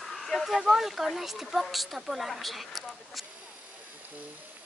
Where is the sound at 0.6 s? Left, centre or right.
Centre.